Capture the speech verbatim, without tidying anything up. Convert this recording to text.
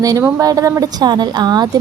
അതിന് മുമ്പായിട്ട് നമ്മുടെ ചാനൽ ആദ്യം.